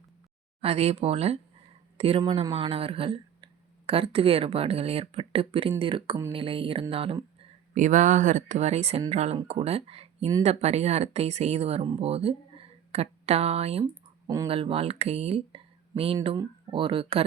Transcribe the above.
அதே போல் திருமணமானவர்கள் கருத்து வேறுபாடுகள் ஏற்பட்டு பிரிந்திருக்கும் நிலை இருந்தாலும், விவாகரத்து வரை சென்றாலும் கூட இந்த பரிகாரத்தை செய்து வரும்போது கட்டாயம் உங்கள் வாழ்க்கையில் மீண்டும் ஒரு கருத்து.